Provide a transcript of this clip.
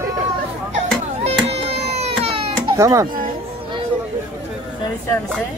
Tamam. Sen ister misin?